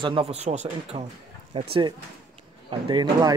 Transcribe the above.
Another source of income. That's it. A day in the life.